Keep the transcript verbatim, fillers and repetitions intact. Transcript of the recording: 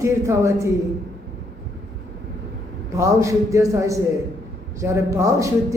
સ્થિર થવાથી ભાવ શુદ્ધ થાય છે. જ્યારે ભાવ શુદ્ધ.